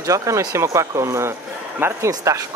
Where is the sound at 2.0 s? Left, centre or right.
Right.